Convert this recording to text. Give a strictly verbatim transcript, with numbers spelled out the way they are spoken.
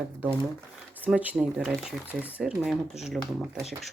В дому. Смачний, до речі, цей сир. Ми його дуже любимо теж, якщо.